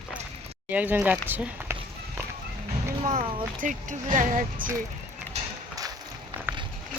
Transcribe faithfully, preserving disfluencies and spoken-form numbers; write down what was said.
একজন যাচ্ছে। মা, অর্ধেকটুকু দেখা যাচ্ছে।